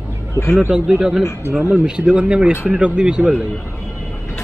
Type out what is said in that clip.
ওখানেও টক দইটা মানে নর্মাল মিষ্টির দোকান দিয়ে আমার রেস্টুরেন্টে টক দই বেশি ভালো লাগে।